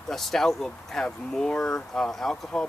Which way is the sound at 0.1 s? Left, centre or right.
Centre.